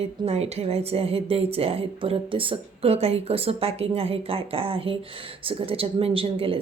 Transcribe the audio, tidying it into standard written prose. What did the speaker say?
नाही ठेवायचे आहेत, द्यायचे आहेत परत, ते सगळं काही कसं पॅकिंग आहे, काय काय आहे, सगळं त्याच्यात मेन्शन केलं आहे.